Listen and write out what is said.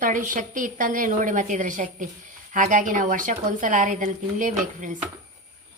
ತಡೆಯೋ ಶಕ್ತಿ ಇತ್ತಂದರೆ ನೋಡಿ ಮತ್ತೆ ಇದರ ಶಕ್ತಿ. ಹಾಗಾಗಿ ನಾವು ವರ್ಷಕ್ಕೊಂದ್ಸಲ ಇದನ್ನು ತಿನ್ನಲೇಬೇಕು ಫ್ರೆಂಡ್ಸ್.